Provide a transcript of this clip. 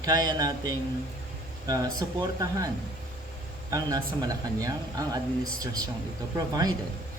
Kaya nating suportahan ang nasa Malacanang, ang administrasyong ito, provided.